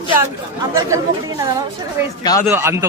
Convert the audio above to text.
అందరు కలిపి ఒకటి, నాది అనవసరంగా వేస్ట్. కాదు, అంత.